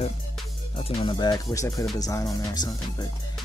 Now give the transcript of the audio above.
Nothing on the back. Wish they put a design on there or something, but.